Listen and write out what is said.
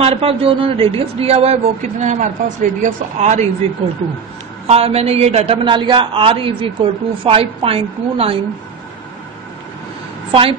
हमारे पास जो उन्होंने रेडियस दिया हुआ है वो कितना है हमारे पास, radius r is equal to, मैंने ये डाटा बना लिया, r is equal to 5.29।